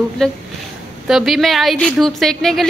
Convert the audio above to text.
धूप लग, तो अभी मैं आई थी धूप सेकने के लिए।